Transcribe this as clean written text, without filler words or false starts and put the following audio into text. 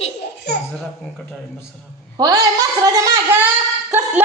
मसरा कोण कटाळे मसरा. होय, मसराच्या माग कसलं.